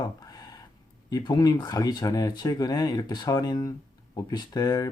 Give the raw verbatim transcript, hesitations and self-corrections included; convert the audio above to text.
이 복림 가기 전에 최근에 이렇게 선인, 오피스텔,